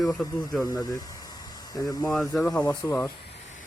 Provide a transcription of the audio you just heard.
Birbaşa Duz gölündədir. Yəni müalicəvi havası var.